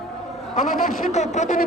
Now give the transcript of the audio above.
আমাদের শিক্ষক প্রতিনিধি।